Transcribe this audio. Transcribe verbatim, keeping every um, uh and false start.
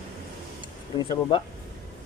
Spring sa baba.